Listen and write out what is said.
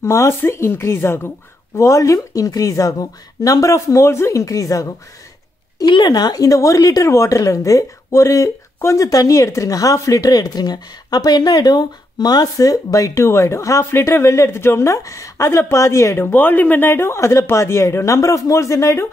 மாசு இன்க்ரீஸ் ஆகும், volume increase ஆகும், நம்பர் ஆஃப் மோல்ஸும் இன்க்ரீஸ் ஆகும். இல்லைனா இந்த 1 லிட்டர் வாட்டர்லேருந்து ஒரு கொஞ்சம் தண்ணி எடுத்துருங்க, ஹாஃப் லிட்டர் எடுத்துருங்க. அப்போ என்ன ஆகிடும்? மாசு பை 2 ஆகிடும். ஹாஃப் லிட்டரை வெளில எடுத்துட்டோம்னா அதில் பாதி ஆகிடும். வால்யூம் என்ன ஆகிடும்? அதில் பாதி ஆகிடும். Number of moles என்ன ஆகிடும்?